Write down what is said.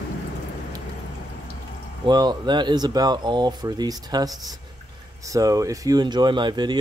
Well, that is about all for these tests. So if you enjoy my video,